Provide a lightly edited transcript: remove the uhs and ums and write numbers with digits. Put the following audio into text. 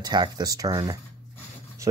Attack this turn. So